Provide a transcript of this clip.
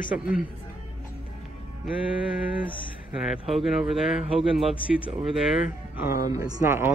Something. This. Then I have Hogan over there. Hogan Loveseats over there. It's not on.